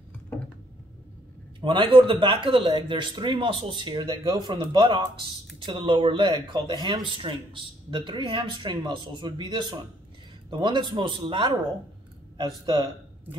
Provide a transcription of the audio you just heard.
When I go to the back of the leg, there's three muscles here that go from the buttocks to the lower leg called the hamstrings. The three hamstring muscles would be this one. The one that's most lateral as the